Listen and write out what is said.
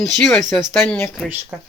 Закінчилася остання кришка.